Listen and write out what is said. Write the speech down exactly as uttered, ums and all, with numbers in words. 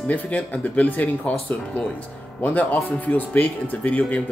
Significant and debilitating cost to employees, one that often feels baked into video game.